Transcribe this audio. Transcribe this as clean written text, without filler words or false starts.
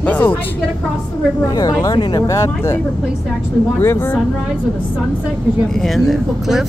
This is how you get across the river on We are learning about the favorite place to actually watch river the sunrise or the sunset, because you have and the beautiful cliffs.